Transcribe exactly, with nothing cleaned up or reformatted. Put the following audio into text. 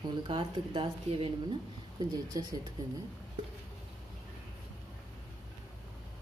உங்களுக்கு காரத்துக்கு ஜாஸ்தியாக வேணும்னா கொஞ்சம் எச்சா சேர்த்துக்கோங்க.